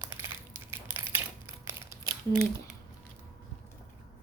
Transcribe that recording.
Mid.